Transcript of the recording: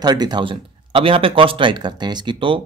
30,000। अब यहाँ पे कॉस्ट राइट करते हैं इसकी, तो।